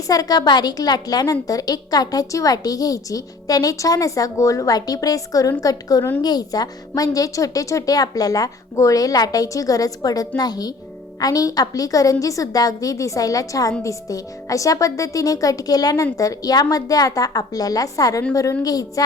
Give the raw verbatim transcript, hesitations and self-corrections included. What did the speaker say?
सारखा बारीक लाटल्यानंतर एक काठाची वाटी घ्यायची, त्याने छान असा गोल वाटी प्रेस करून कट करून घ्यायचा, म्हणजे छोटे छोटे आपल्याला गोळे लाटायची गरज पडत नाही आणि आपली करंजीसुद्धा अगदी दिसायला छान दिसते. अशा पद्धतीने कट केल्यानंतर यामध्ये आता आपल्याला सारण भरून घ्यायचं.